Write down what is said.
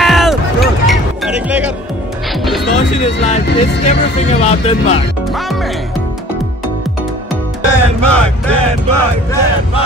Er det ikke lækkert? Distortion is like, it's everything about Denmark. My man. Denmark, Denmark, Denmark.